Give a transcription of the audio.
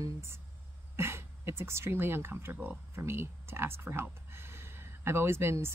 it's extremely uncomfortable for me to ask for help. I've always been